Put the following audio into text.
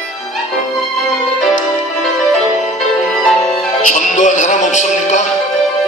전도한 사람 없습니까?